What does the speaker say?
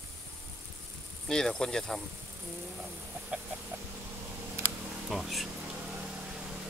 นี่แหละคนจะทำ Može.